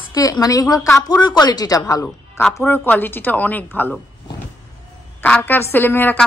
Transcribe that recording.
মানে এগুলোর কাপড়ের কোয়ালিটিটা ভালো, কাপড়ের কোয়ালিটিটা অনেক ভালো। কার কার ছেলেমেয়েরা।